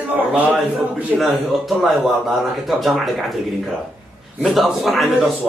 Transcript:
Wallaahi oo billaahi oo tallaahi waa dhaarnaa, kitaab jaamacda gacanta la gelin karaa. Midda aan ku qancay midaas.